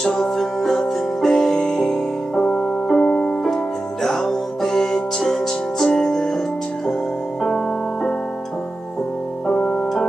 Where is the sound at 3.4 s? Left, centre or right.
Centre.